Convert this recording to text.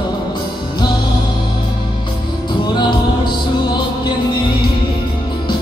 너 돌아올 수 없겠니?